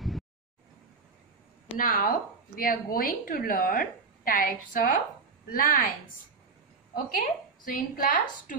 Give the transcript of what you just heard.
Now we are going to learn types of lines. Okay, so in class 2.